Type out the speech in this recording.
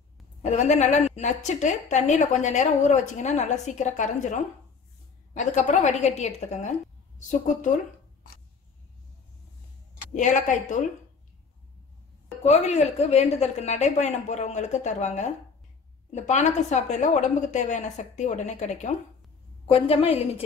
அது வந்து நல்லா நச்சுட்டு தண்ணியில் கொஞ்சம் நேரம் ஊற வச்சிங்கன்னா நல்லா சீக்கிரம் கரைஞ்சிரும். அதுக்கப்புறம் வடிகட்டி எடுத்துக்கோங்க. சுக்குத்தூள், ஏலக்காய் தூள். கோவில்களுக்கு வேண்டுதலுக்கு நடைப்பயணம் போகிறவங்களுக்கு தருவாங்க. இந்த பானகம் சாப்பிடல உடம்புக்கு தேவையான சக்தி உடனே கிடைக்கும். கொஞ்சமாக எலுமிச்சை.